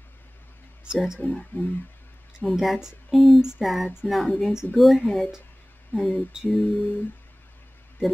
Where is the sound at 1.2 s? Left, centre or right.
Left.